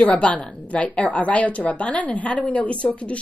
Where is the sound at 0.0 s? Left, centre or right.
Left.